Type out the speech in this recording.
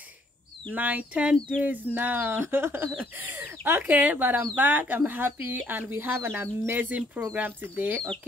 9-10 days now. Okay, but I'm back, I'm happy, and we have an amazing program today. Okay.